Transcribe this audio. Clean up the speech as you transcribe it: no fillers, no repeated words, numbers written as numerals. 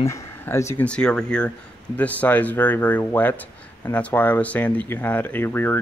As you can see over here, this side is very, very wet, and that's why I was saying that you had a rear